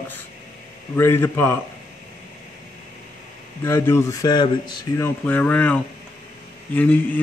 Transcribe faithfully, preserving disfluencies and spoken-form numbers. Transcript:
Ready to pop. That dude's a savage. He don't play around. Any.